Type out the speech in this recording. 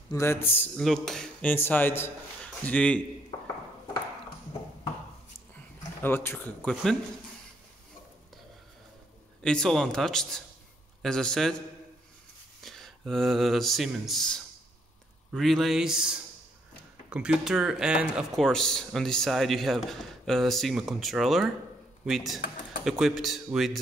Let's look inside the electric equipment. It's all untouched, as I said. Siemens relays, computer, and of course on this side you have a Sigma controller equipped with